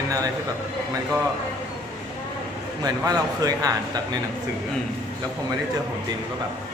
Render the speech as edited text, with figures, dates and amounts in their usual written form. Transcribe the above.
อะไรที่แบบมันก็ เหมือนว่าเราเคยอ่านจากในหนังสือ แล้วพอมาได้เจอของจริงก็แบบ